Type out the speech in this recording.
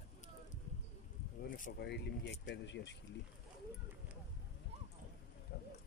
Εδώ είναι φοβερή λίμνη για εκπαίδευση για σκυλί.